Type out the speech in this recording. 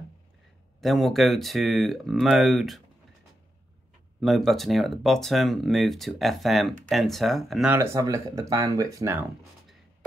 Then we'll go to mode button here at the bottom, move to FM, enter. And now let's have a look at the bandwidth now.